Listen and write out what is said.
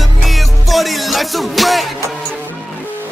Me and 40, life's a wreck.